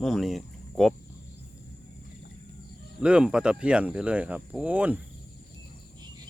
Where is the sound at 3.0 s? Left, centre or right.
Centre.